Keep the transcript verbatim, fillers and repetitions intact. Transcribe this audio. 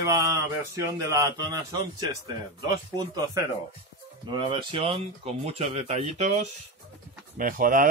Nueva versión de la Tona Chester dos punto cero. Nueva versión con muchos detallitos, mejorada.